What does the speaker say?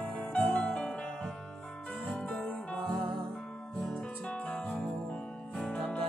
一句話就足夠。尷尬。